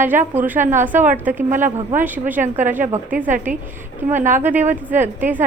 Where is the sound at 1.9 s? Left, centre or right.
Centre.